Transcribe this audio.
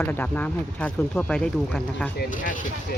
ระดับน้ำให้ประชาชนทั่วไปได้ดูกันนะคะ เซน50เซน